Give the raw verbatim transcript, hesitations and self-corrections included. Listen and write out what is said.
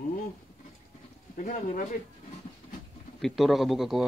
Hmm. Daghan ang rabbit. Pito ra ka buka ko.